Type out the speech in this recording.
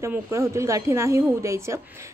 त्या मोकळ्या होतील, गाठी नाही होऊ द्यायच्या.